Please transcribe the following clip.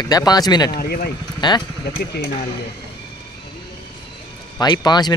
लगता है 5 मिनट। आ रही है भाई। हैं? जबकि ट्रेन आ रही है। भाई 5 मिनट।